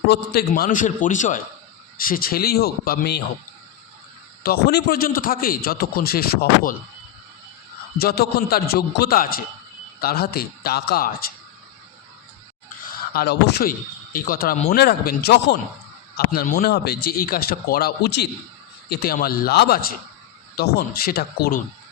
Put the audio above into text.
প্রত্যেক মানুষের পরিচয়, সে ছেলেই হোক বা মেয়ে হোক, তখনই পর্যন্ত থাকে যতক্ষণ সে সফল, যতক্ষণ তার যোগ্যতা আছে, তার হাতে টাকা আছে। আর অবশ্যই এই কথাটা মনে রাখবেন, যখন আপনার মনে হবে যে এই কাজটা করা উচিত, এতে আমার লাভ আছে, তখন সেটা করুন।